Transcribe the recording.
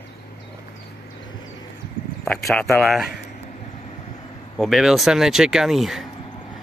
Tak přátelé, objevil jsem nečekaný.